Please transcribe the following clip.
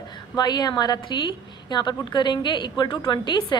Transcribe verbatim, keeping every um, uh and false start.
Y है हमारा three, यहाँ पर पुट करेंगे equal to twenty seven.